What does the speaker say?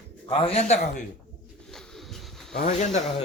Kalkarken de kalkıyor. Kalkarken de kalkıyor.